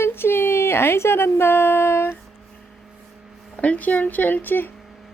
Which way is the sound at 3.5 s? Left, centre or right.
Left.